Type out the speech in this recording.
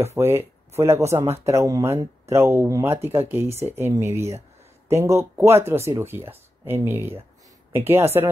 Fue la cosa más traumática que hice en mi vida. Tengo 4 cirugías en mi vida. Me queda hacerme